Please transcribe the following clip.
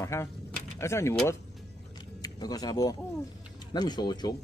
Hát, ez ennyi volt. Igazából nem is olcsó.